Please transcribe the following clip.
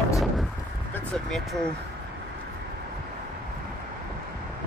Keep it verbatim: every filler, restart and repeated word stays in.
Bits of metal.